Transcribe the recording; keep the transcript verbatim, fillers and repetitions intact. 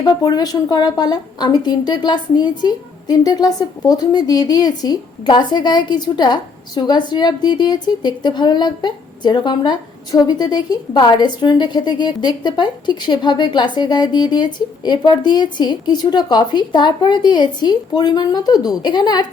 এবার পরিবেশন করা পালা। আমি তিনটে গ্লাস নিয়েছি। তিনটে গ্লাসে প্রথমে দিয়ে দিয়েছি, গ্লাসের গায়ে কিছুটা সুগার সিরাপ দিয়ে দিয়েছি, দেখতে ভালো লাগবে। যেরকম আমরা ছবিতে দেখি বা রেস্টুরেন্টে খেতে গিয়ে দেখতে পাই, ঠিক সেভাবে গ্লাসের গায়ে দিয়ে দিয়েছি। এরপর দিয়েছি কিছুটা কফি, তারপরে দিয়েছি পরিমাণ মতো দুধ। এখানে আর।